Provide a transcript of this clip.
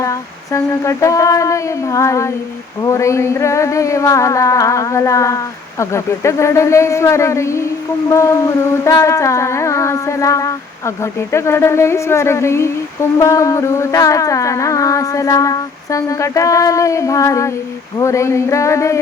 संकट आले भारी, घोर इंद्र देवाला लागला. अघटित घडले स्वर्गी, कुंभ अमृताचा नासला. अघटित घडले स्वर्गी, कुंभ अमृताचा नासला. संकट आले भारी, घोर इंद्र.